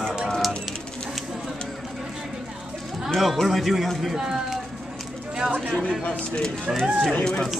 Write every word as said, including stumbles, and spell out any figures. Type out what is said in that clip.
Uh, no, what am I doing out here? No, no, no, no. Jigglypuff stage. That is Jigglypuff.